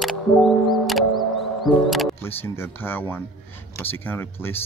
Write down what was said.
Replacing the entire one because you can't replace.